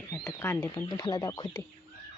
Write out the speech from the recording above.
आता कांदे पण तुम्हाला दाखवते.